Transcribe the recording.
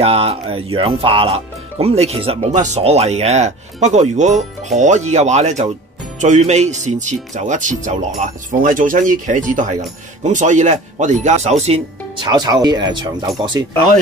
啊氧化啦。咁你其實冇乜所謂嘅。不過如果可以嘅話咧，就最尾先切就一切就落啦。逢係做親啲茄子都係噶啦。咁所以咧，我哋而家首先炒炒啲長豆角先。我哋。